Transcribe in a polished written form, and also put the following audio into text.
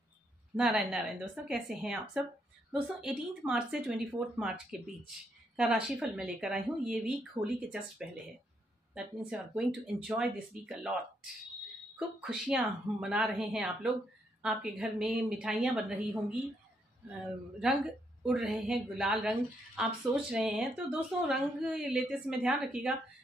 नारायण नारायण। दोस्तों, कैसे हैं आप सब? दोस्तों, 18 मार्च से 24 मार्च के बीच का राशिफल मैं लेकर आई हूँ। ये वीक होली के जस्ट पहले है। That means you are going to enjoy this week a lot. खूब खुशियाँ मना रहे हैं आप लोग। आपके घर में मिठाइयाँ बन रही होंगी, रंग उड़ रहे हैं, गुलाल रंग आप सोच रहे हैं। तो दोस्तों, रंग लेते समय ध्यान रखिएगा।